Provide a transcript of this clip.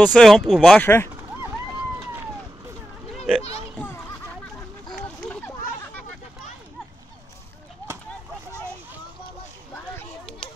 Vocês vão por baixo, é?